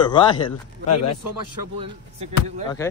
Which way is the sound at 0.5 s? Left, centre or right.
Left.